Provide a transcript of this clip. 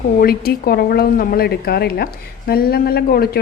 Quality കുറവുള്ളതൊന്നും നമ്മൾ എടുക്കാറില്ല. നല്ല നല്ല ക്വാളിറ്റി.